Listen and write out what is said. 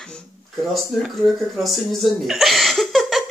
Красную икру я как раз и не заметил.